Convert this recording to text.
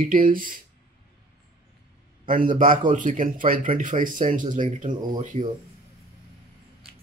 Details, and in the back also you can find 25 cents is like written over here.